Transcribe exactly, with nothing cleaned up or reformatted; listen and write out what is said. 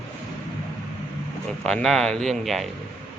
เปิดฝาหน้าเรื่องใหญ่เลย